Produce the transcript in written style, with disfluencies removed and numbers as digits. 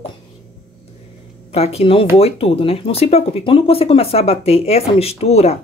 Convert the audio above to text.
Pra que não voe tudo, né? Não se preocupe, quando você começar a bater essa mistura,